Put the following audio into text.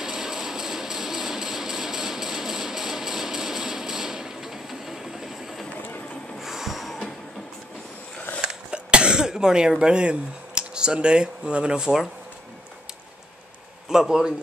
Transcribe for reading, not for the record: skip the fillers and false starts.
Good morning, everybody. Sunday, 11:04. I'm uploading.